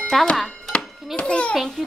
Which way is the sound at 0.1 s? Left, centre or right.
Centre.